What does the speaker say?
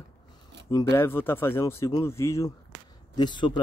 Em breve vou estar fazendo um segundo vídeo desse soprador.